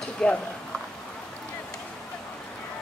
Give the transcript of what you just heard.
Together.